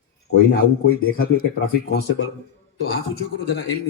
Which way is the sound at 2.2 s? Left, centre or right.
Left.